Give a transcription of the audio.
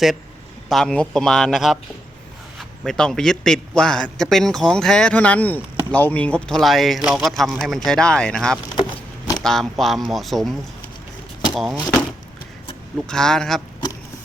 เซ็ตตามงบประมาณนะครับ ไม่ต้องไปยึดติดว่าจะเป็นของแท้เท่านั้น เรามีงบเท่าไหร่เราก็ทำให้มันใช้ได้นะครับ ตามความเหมาะสม ของ ลูกค้านะครับ